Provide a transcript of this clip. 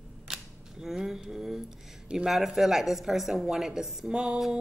You might have felt like this person wanted to smoke.